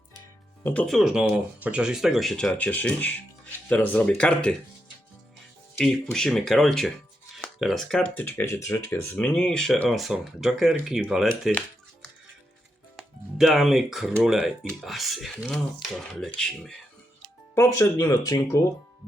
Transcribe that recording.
No to cóż, no chociaż i z tego się trzeba cieszyć. Teraz zrobię karty i puścimy Karolcie. Teraz karty, czekajcie, troszeczkę zmniejszę. O, są jokerki, walety, damy, króle i asy. No to lecimy. W poprzednim odcinku